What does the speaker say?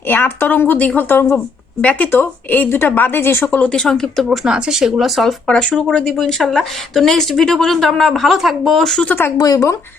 এই আড়তরঙ্গ দীঘল তরঙ্গ ব্যতীত এই দুটা বাদে যে সকল অতি সংক্ষিপ্ত প্রশ্ন আছে সেগুলো সলভ করা শুরু করে দিব ইনশাল্লাহ। তো নেক্সট ভিডিও পর্যন্ত আমরা ভালো থাকবো, সুস্থ থাকবো এবং